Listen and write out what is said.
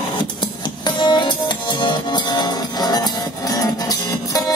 (no speech)